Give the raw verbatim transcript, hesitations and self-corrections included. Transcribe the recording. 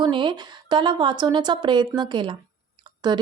त्याला वाचवण्याचा प्रयत्न केला. तरी.